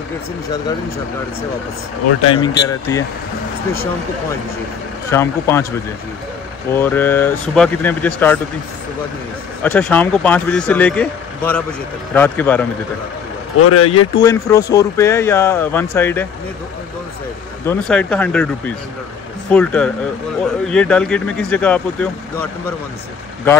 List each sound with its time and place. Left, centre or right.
2.3 s speech: centre
5.1 s speech: centre
6.7 s speech: centre
9.6 s speech: centre
13.6 s speech: left
14.2 s speech: centre
17.6 s speech: centre
19.5 s speech: centre